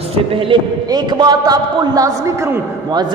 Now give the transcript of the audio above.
उससे पहले एक बात आपको लाजमी करूं।